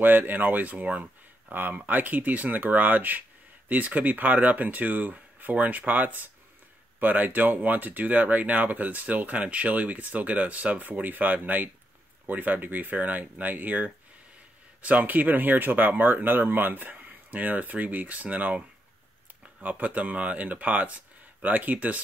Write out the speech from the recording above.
Wet and always warm. I keep these in the garage. These could be potted up into 4-inch pots, but I don't want to do that right now because it's still kind of chilly. We could still get a sub 45 night, 45 degree Fahrenheit night here. So I'm keeping them here till about another month, another 3 weeks, and then I'll put them into pots. But I keep this